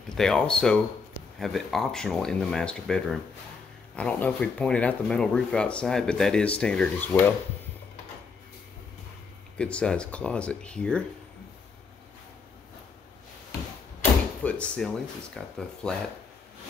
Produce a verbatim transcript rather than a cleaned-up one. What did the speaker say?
But they also have it optional in the master bedroom. I don't know if we pointed out the metal roof outside, but that is standard as well. Good size closet here. Eight foot ceilings. It's got the flat